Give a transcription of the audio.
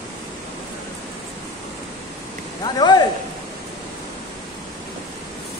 ध्यान दे ओए।